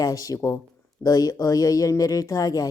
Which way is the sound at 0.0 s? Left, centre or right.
Left.